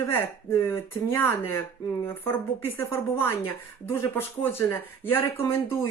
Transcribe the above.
Живе, тьмяне, після фарбування дуже пошкоджене. Я рекомендую.